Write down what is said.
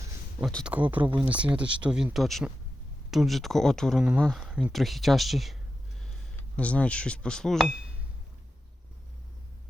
От тут кого пробую настріляти, чи то він точно. Тут же такого отвору нема, він трохи тяжчий. Не знаю, чи щось послужить.